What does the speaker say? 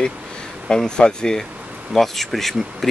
Vamos fazer nossos